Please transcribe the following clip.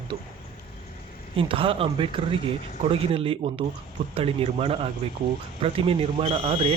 ಇಂತಹ ಅಂಬೇಡ್ಕರರಿಗೆ ಕೊಡಗಿನಲ್ಲಿ ಒಂದು ಪುತ್ಥಳಿ ನಿರ್ಮಾಣ ಆಗಬೇಕು. ಪ್ರತಿಮೆ ನಿರ್ಮಾಣ ಆದರೆ.